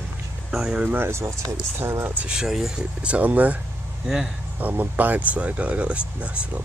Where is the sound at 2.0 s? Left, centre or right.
Right.